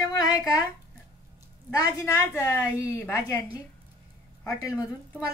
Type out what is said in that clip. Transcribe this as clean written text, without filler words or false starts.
त्यामुळे आहे का दाजीनं आज ही भाजी आणली हॉटेलमधून तुम्हाला.